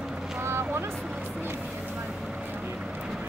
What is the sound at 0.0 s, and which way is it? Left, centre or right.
Vehicle, centre.